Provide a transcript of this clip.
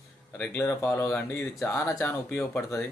రెగ్యులర్గా ఫాలో కండి, ఇది చాలా చాలా ఉపయోగపడుతుంది.